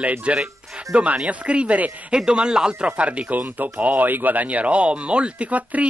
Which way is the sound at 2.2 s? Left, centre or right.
Right.